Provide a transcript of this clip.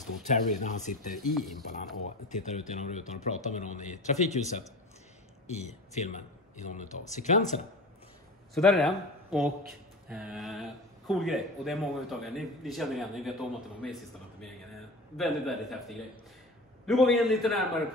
Då Terry när han sitter i Impalan och tittar ut genom rutan och pratar med någon i trafikljuset i filmen, i någon av sekvenserna. Så där är den. Och cool grej. Och det är många utav er, ni känner igen, ni vet om att det var med i Sista natten med ängeln. Det är en väldigt, väldigt häftig grej. Nu går vi in lite närmare.